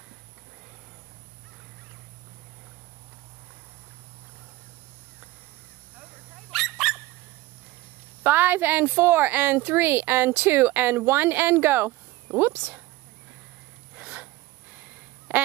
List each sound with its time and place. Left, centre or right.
6.3 s dog: centre
8.2 s speech: right
13.9 s a sound: centre
15.3 s quack: right